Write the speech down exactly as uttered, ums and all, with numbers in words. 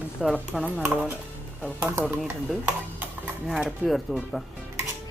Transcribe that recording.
തിളക്കണം, നല്ലപോലെ തിളക്കാൻ തുടങ്ങിയിട്ടുണ്ട്. ഇനി അരപ്പ് ചേർത്ത് കൊടുക്കാം.